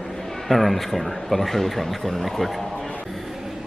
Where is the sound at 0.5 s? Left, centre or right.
Centre.